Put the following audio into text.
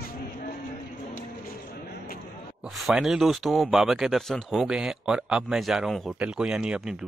Finally दोस्तों बाबा के दर्शन हो गए हैं और अब मैं जा रहा हूँ होटल को, यानी अपनी।